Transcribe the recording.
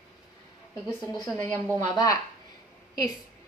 Ay, gustong-gusto na niyang bumaba. Kiss.